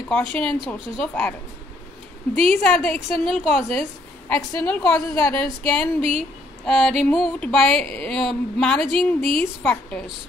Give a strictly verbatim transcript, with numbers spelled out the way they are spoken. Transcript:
Precaution and sources of error. These are the external causes. External causes errors can be uh, removed by uh, managing these factors.